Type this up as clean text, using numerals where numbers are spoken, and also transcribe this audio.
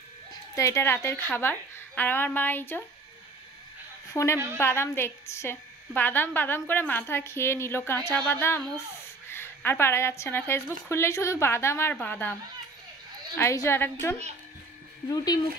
তো এটা রাতের খাবার। আর আমার মা এই যে ফোনে বাদাম দেখছে, বাদাম বাদাম করে মাথা খেয়ে নিল, কাঁচা বাদাম, উফ আর পারা যাচ্ছে না। ফেসবুক খুললেই শুধু বাদাম আর বাদাম। আর এই যে আরেকজন রুটি মুখে।